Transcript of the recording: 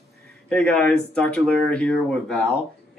Hey guys, Dr. Lehrer here with Val.